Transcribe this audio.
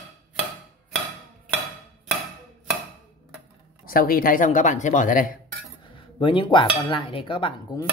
Sau khi thái xong các bạn sẽ bỏ ra đây. Với những quả còn lại thì các bạn cũng